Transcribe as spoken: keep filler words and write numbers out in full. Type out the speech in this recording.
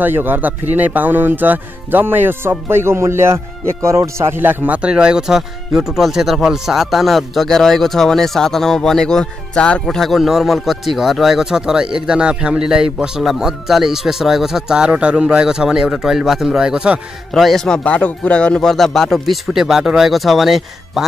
यो घर त फ्री नै पाउनुहुन्छ। जम्मै यो सबैको मूल्य एक करोड साठी लाख मात्रै रहेको छ। यो टोटल क्षेत्रफल सात आना जग्गा रहेको छ भने सात आनामा बनेको चार कोठाको नर्मल कच्ची घर रहेको छ। तर एकजना फ्यामिलीलाई बस्नलाई मजाले स्पेस रहेको छ। चारवटा रुम रहेको छ भने एउटा टोयलेट बाथरुम रहेको छ। र यसमा बाटोको कुरा गर्नुपर्दा बाटो बिस फुटे बाटो रहेको छ भने।